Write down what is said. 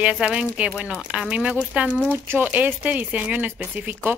Ya saben que, bueno, a mí me gustan mucho este diseño en específico.